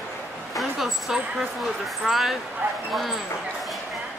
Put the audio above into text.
It goes so perfect with the fries.